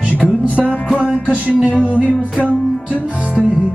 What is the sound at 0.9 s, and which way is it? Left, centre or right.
Music, right.